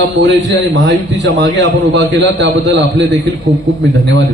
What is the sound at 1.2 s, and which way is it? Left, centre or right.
A man's voice, right.